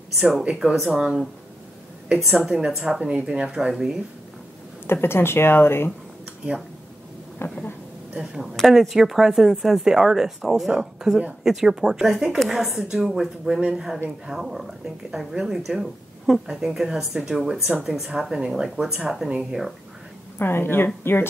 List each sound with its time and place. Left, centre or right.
0.2 s speech: centre
2.4 s speech: centre
5.0 s speech: left
7.4 s a sound: left
8.6 s speech: centre
20.3 s speech: left